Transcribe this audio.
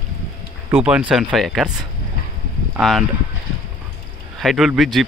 2.75 acres and height will be G.